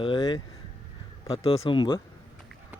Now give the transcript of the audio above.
അത് 10 ദിവസം മുമ്പ്.